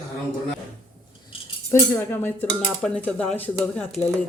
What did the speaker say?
तर हे बघा मैत्रिणी, आपण इथं डाळ शिजत घातलेली.